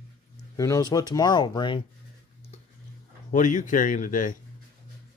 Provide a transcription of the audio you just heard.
Who knows what tomorrow will bring? What are you carrying today?